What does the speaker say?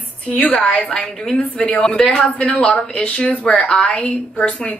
To you guys, I'm doing this video. There has been a lot of issues where I personally